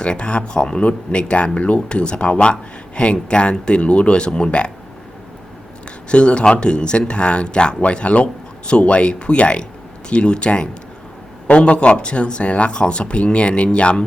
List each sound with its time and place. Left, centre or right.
0.0 s speech: left
6.1 s speech: left